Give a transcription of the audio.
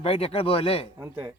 బయట ఎక్కడ పోలే. అంతే.